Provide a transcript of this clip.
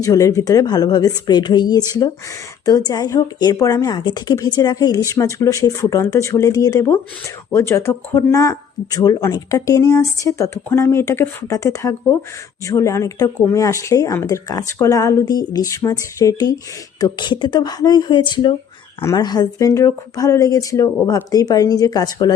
ঝোলের ভিতরে ভালোভাবে স্প্রেড হয়ে গিয়েছিল। তো যাই হোক, এরপর আমি আগে থেকে ভেজে রাখা ইলিশ মাছগুলো সেই ফুটন্ত ঝোলে দিয়ে দেব। ও যতক্ষণ না ঝোল অনেকটা টেনে আসছে ততক্ষণ আমি এটাকে ফোটাতে থাকবো। ঝোলে অনেকটা কমে আসলেই আমাদের কাঁচকলা আলু দিয়ে ইলিশ মাছ রেডি। তো খেতে তো ভালোই হয়েছিল, আমার হাজব্যান্ডেরও খুব ভালো লেগেছিলো। ও ভাবতেই পারেনি যে কাঁচকলা।